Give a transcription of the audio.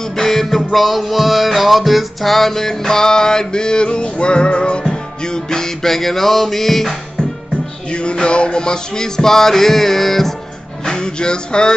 Been the wrong one all this time in my little world. You be banging on me. You know what my sweet spot is. You just hurt.